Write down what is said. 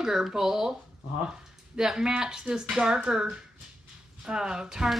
Bowl that matched this darker tarnished.